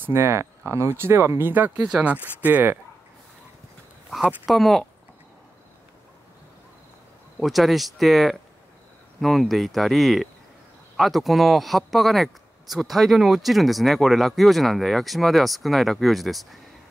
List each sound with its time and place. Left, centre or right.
0.0 s speech: right
1.9 s speech: centre
2.4 s speech: right
4.5 s speech: centre
7.3 s speech: centre